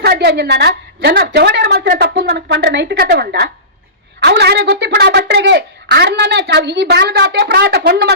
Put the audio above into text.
ಸಾಧ್ಯ ಅಂಜಿಂದಾನ ಜನ ಜವನೇರ ಮಲ್ತಿನ ತಪ್ಪು ನನಗೆ ಪಂಡ್ರೆ ನೈತಿಕತೆ ಉಂಡ. ಅವಳು ಆರೆ ಗೊತ್ತಿಪ್ಪಡ ಭಟ್ರೆಗೆ ಆರ್ನನ ಈ ಬಾಲದಾತೆ ಪ್ರಾಯತ ಪೊಣ್ಣು.